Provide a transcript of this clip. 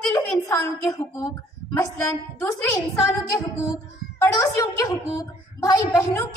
मुख्तलिफ इंसानों के हुकूक, मसलन दूसरे इंसानों के हुकूक, पड़ोसियों के हुकूक, भाई बहनों।